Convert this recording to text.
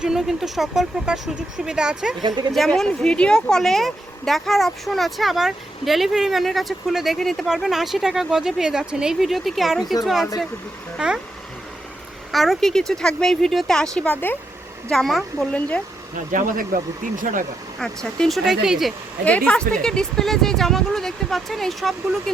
জন্য কিন্তু সকল প্রকার সুযোগ সুবিধা আছে, যেমন ভিডিও কলে দেখার অপশন আছে, আবার ডেলিভারি ম্যানের কাছে খুলে দেখে নিতে পারবেন। 80 টাকা গজে পেয়ে যাচ্ছেন। এই ভিডিওতে কি আরও কিছু আছে? হ্যাঁ, আরও কি কিছু থাকবে এই ভিডিওতে 80 বাদে? জামা বললেন যে। হ্যাঁ, জামা থাকবে আপু 300 টাকা। আচ্ছা, 300 টাকা। এই যে এই পাশ থেকে ডিসপ্লে যে জামাগুলো দেখতে পাচ্ছেন, এই সবগুলো।